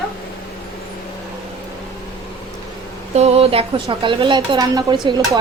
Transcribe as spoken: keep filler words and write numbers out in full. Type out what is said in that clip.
তো দেখো সকালবেলায় তো রান্না করেছি, এগুলো।